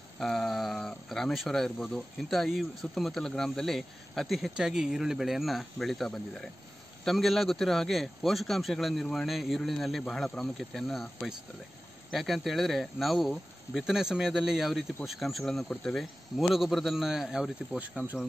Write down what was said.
ರಾಮೇಶ್ವರ ಇರ್ಬೋದು, ಇಂಥ ಈ ಸುತ್ತಮುತ್ತಲ ಗ್ರಾಮದಲ್ಲಿ ಅತಿ ಹೆಚ್ಚಾಗಿ ಈರುಳ್ಳಿ ಬೆಳೆಯನ್ನು ಬೆಳೀತಾ ಬಂದಿದ್ದಾರೆ. ತಮಗೆಲ್ಲ ಗೊತ್ತಿರೋ ಹಾಗೆ ಪೋಷಕಾಂಶಗಳ ನಿರ್ವಹಣೆ ಈರುಳ್ಳಿನಲ್ಲಿ ಬಹಳ ಪ್ರಾಮುಖ್ಯತೆಯನ್ನು ವಹಿಸುತ್ತದೆ. ಯಾಕಂತ ಹೇಳಿದ್ರೆ ನಾವು ಬಿತ್ತನೆ ಸಮಯದಲ್ಲಿ ಯಾವ ರೀತಿ ಪೋಷಕಾಂಶಗಳನ್ನು ಕೊಡ್ತೇವೆ, ಮೂಲಗೊಬ್ಬರದನ್ನು ಯಾವ ರೀತಿ ಪೋಷಕಾಂಶಗಳನ್ನು.